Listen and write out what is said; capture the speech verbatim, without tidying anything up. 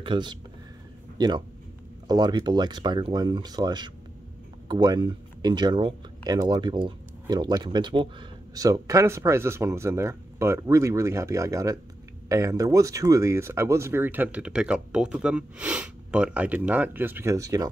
Because, you know, a lot of people like Spider-Gwen slash Gwen in general, and a lot of people, you know, like Invincible. So, kind of surprised this one was in there, but really, really happy I got it. And there was two of these. I was very tempted to pick up both of them, but I did not, just because, you know,